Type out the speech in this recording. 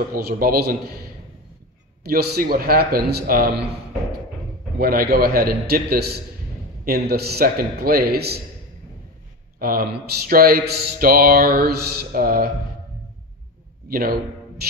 Circles or bubbles, and you'll see what happens when I go ahead and dip this in the second glaze. Stripes, stars, you know,